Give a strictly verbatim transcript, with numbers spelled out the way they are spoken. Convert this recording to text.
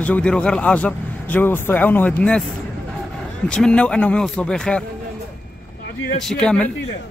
جاو يديروا غير الأجر، جاو يوصلوا يعاونوا هاد الناس. نتمناو انهم يوصلوا بخير. هادشي كامل.